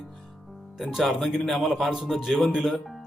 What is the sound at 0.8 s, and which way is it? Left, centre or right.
Speech, centre.